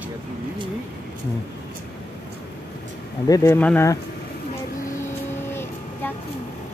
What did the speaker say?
Lihat sendiri. Ade dari mana? Dari Jaking.